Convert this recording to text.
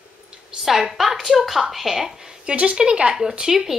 So back to your cup here, you're just going to get your 2p.